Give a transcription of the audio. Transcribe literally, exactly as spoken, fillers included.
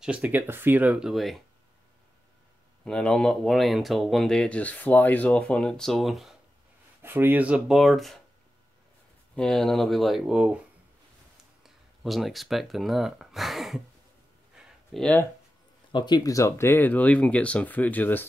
Just to get the fear out of the way. And then I'll not worry until one day it just flies off on its own. Free as a bird. Yeah, and then I'll be like, whoa. Wasn't expecting that. But yeah, I'll keep you updated. We'll even get some footage of this.